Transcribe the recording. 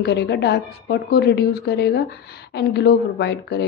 करेगा, dark spot को reduce करेगा and glow provide करेगा।